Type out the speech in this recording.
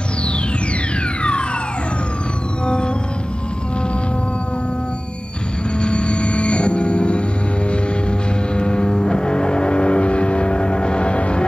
(no speech)